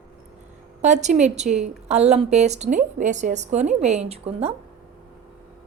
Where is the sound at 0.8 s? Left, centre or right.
Right.